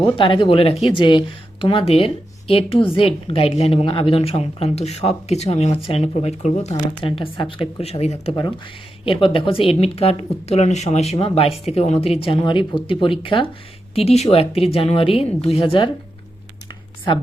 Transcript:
তার আগে বলে রাখি যে তোমাদের A to Z guideline এবং আবেদন সংক্রান্ত সব কিছু আমি আমার চ্যানেলে প্রোভাইড করবো, তো আমার চ্যানেলটা সাবস্ক্রাইব করে সাথেই থাকতে পারো। এরপর দেখো যে এডমিট কার্ড উত্তোলনের সময়সীমা 22 থেকে 29 জানুয়ারি, ভর্তি পরীক্ষা 30 ও 31 জানুয়ারি 2026।